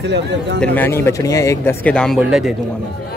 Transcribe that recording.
दरमियानी बछड़ियाँ 1.10 के दाम बोल रहे, दे दूँगा मैं।